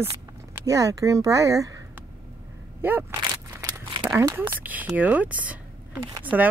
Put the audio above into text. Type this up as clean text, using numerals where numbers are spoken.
Yeah, Greenbrier. Yep. But aren't those cute? So that